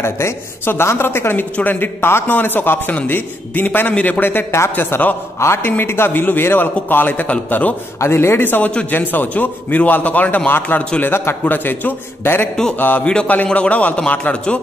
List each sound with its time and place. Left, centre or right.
0.0 s a woman's voice: left
4.2 s a man's voice: left
5.4 s a woman's voice: left
8.0 s a man's voice: left
11.0 s a man's voice: left
13.0 s a man's voice: centre